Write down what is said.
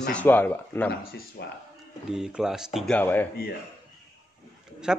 Siswa, Pak, 6. 6 siswa. Di kelas 3, Pak ya? Iya. Siapa?